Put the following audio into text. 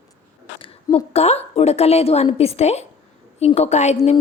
ముక్క ఉడకలేదు అనిపిస్తే ఇంకొక 5 నిమిషాలు.